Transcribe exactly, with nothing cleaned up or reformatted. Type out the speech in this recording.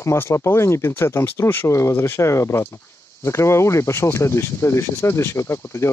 Масло полыни, пинцетом струшиваю, возвращаю обратно. Закрываю улей, пошел следующий, следующий, следующий. Вот так вот и делаю.